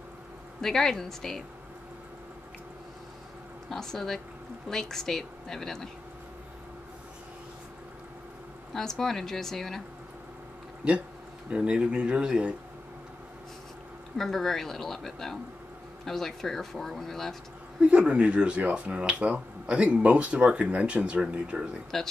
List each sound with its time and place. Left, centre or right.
0.6 s speech: centre
3.7 s speech: centre
8.7 s speech: centre
11.5 s speech: centre
14.1 s speech: centre
17.7 s speech: centre
21.9 s speech: centre